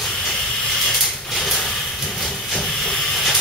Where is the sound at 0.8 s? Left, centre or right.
Centre.